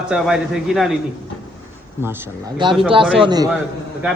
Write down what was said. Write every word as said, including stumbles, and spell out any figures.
বাচ্চা বাইরে থেকে কিনে আনিনি। মাশাআল্লাহ, গাভী তো আছে অনেক।